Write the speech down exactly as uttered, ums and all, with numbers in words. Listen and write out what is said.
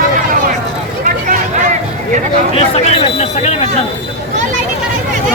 हे सगळे भेटणार, सगळे भेटणार.